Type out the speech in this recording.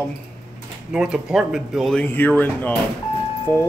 North apartment building here in Fall.